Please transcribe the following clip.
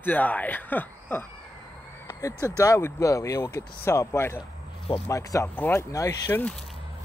Day. It's a day we all get to celebrate it, what makes our great nation.